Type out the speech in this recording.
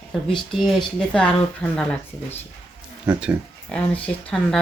তো বৃষ্টি আসলে তো আরও ঠান্ডা লাগছে বেশি। আচ্ছা। এখন সে ঠান্ডা।